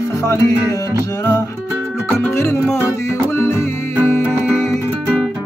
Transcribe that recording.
خفف عليا الجراح لو كان غير الماضي ولي.